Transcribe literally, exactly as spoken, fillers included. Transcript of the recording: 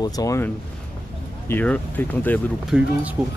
All the time in Europe, people with their little poodles walk.